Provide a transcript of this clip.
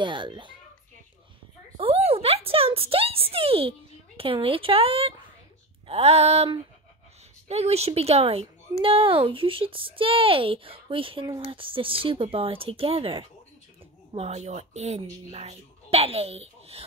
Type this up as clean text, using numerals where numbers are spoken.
Ooh, that sounds tasty! Can we try it? I think we should be going. No, you should stay. We can watch the Super Bowl together while you're in my belly.